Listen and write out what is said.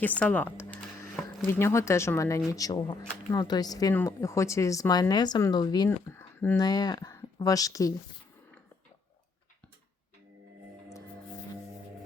Салат. Від нього теж у мене нічого. Ну, тобто він хоч і з майонезом, але він не важкий.